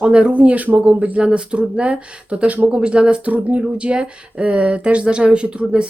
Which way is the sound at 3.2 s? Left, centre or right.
Right.